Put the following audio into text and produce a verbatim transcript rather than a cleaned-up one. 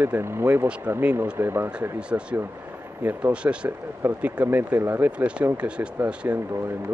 De nuevos caminos de evangelización. Y entonces prácticamente la reflexión que se está haciendo en